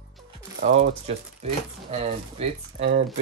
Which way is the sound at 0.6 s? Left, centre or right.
Right.